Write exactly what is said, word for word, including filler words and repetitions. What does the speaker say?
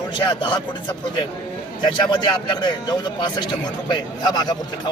दोनशे दहा कोटीचा प्रोजेक्ट, त्याच्यामध्ये आपल्याकडे जवळजवळ पासष्ट कोटी रुपये ह्या भागापुरते.